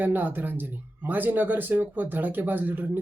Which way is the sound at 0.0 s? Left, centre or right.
Right.